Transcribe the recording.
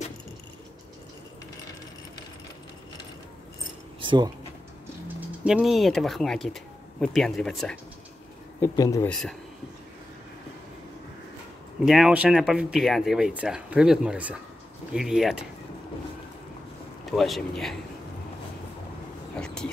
Все. Да мне этого хватит выпендриваться. Выпендривайся. Да уж она повыпендривается. Привет, Марыся. Привет. Тоже мне артист.